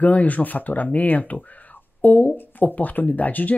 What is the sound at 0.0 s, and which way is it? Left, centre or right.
Speech, left.